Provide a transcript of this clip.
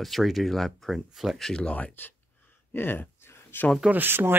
A 3D Lab print Flexilite. Yeah. So I've got a slight